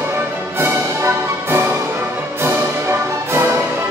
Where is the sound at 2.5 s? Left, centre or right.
Right.